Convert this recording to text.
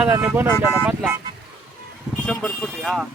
दादाने बनवलेला मधला 100 फुटे हा.